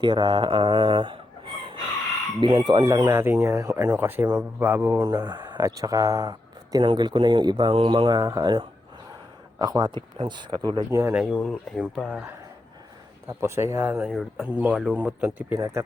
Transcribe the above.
Tira, binantuan lang natin yan, ano, kasi mabababaw na, at saka tinanggal ko na yung ibang mga ano, aquatic plants katulad niyan, ayun, ayun pa. Tapos ayan, ayun, ang mga lumot ng.